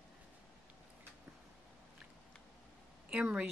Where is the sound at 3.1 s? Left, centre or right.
Centre.